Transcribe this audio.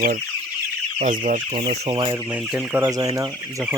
পাঁচবার কোনো সময়ের মেনটেন করা যায় না। যখন।